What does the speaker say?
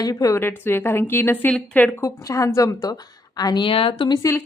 माझी फेवरेट सुई आहे, कारण की ना सिल्क थ्रेड खूप छान जमतो आणि तुम्ही सिल्क.